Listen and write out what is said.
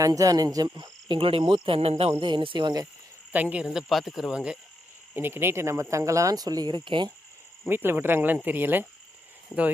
அஞ்சா நெஞ்சம் எங்களுடைய மூத்த அண்ணன் தான் வந்து என்ன செய்வாங்க, தங்கி இருந்து பார்த்துக்கிருவாங்க. இன்றைக்கி நைட்டு நம்ம தங்கலான்னு சொல்லி இருக்கேன். வீட்டில் விடுறாங்களான்னு தெரியலை. இதோ.